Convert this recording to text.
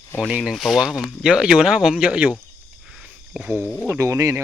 โอ้นี่อีกหนึ่งตัวครับผม เยอะอยู่นะครับผมเยอะอยู่ โอ้โหดูนี่เนี่ย